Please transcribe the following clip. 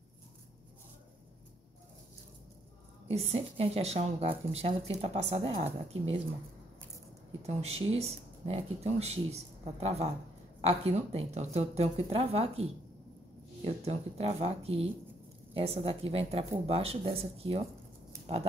E sempre que a gente achar um lugar aqui mexendo, é porque tá passado errado. Aqui mesmo, ó. Aqui tem um X, né? Aqui tem um X, tá travado. Aqui não tem, então eu tenho que travar aqui. Eu tenho que travar aqui. Essa daqui vai entrar por baixo dessa aqui, ó. Pra dar.